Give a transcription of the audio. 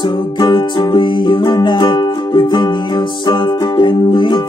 So good to reunite within yourself and with.